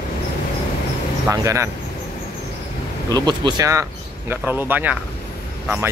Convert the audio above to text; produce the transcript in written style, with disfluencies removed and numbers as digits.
Langganan. Dulu bus-busnya nggak terlalu banyak. Ramai.